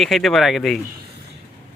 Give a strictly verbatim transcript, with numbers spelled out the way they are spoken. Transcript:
খাইতে পারে আগে দেখি।